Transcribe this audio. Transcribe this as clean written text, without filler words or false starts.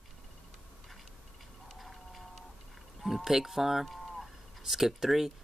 Pig farm. Skip 3.